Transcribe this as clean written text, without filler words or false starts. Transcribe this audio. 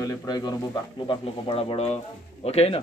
प्रयोग गर्नुभयो बाक्लो बाक्लो कपडाबाट, हो कि होइन?